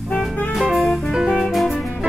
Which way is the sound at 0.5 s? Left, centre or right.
Centre.